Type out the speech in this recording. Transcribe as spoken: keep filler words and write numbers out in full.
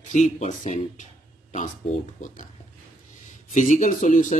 Three percent transport होता है। Physical solution.